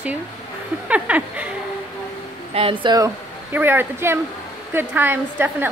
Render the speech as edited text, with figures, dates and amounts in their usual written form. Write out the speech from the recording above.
Too. And so here we are at the gym. Good times, definitely.